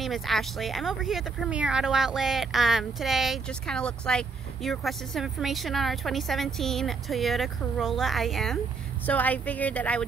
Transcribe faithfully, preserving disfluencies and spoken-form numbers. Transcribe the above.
Name is Ashley. I'm over here at the Premier Auto Outlet. Um, today just kind of looks like you requested some information on our twenty seventeen Toyota Corolla I M. So I figured that I would